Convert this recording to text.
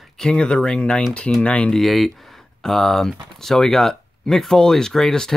King of the Ring 1998. So we got Mick Foley's greatest